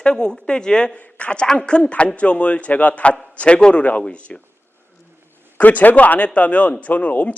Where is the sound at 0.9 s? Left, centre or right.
Left.